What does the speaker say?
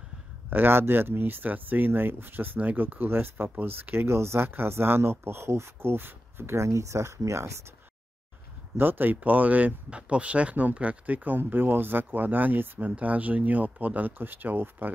Rady Administracyjnej ówczesnego Królestwa Polskiego zakazano pochówków w granicach miast. Do tej pory powszechną praktyką było zakładanie cmentarzy nieopodal kościołów.